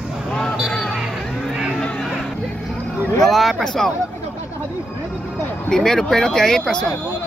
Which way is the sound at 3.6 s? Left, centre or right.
Centre.